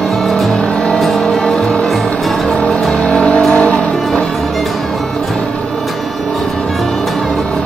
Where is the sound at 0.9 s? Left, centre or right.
Centre.